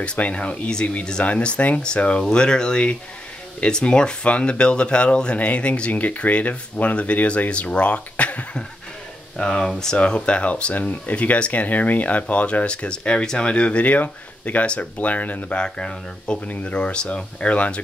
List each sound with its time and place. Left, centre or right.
0.0 s speech: left
9.4 s speech: centre; by 15.4 s left
15.5 s speech: centre